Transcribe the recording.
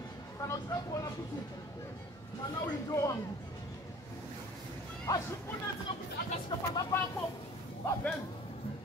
Kana uchida kuona kuti mwana uyu ndo wangu, hazvikunetsi nokuti akasvika pamba pako vabheni.